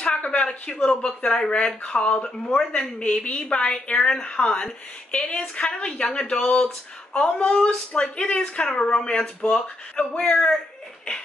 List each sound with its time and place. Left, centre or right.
0.0 s a woman's voice: left